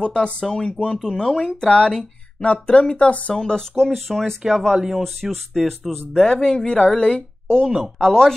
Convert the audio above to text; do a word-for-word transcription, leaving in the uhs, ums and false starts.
Votação enquanto não entrarem na tramitação das comissões que avaliam se os textos devem virar lei ou não. A lógica